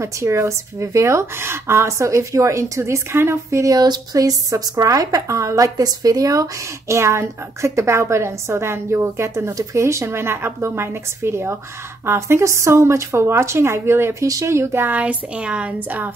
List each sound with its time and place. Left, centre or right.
0.0 s a woman's voice: right
7.0 s a woman's voice: right
14.2 s a woman's voice: right
15.0 s a woman's voice: centre